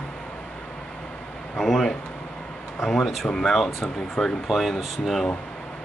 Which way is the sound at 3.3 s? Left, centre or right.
Centre.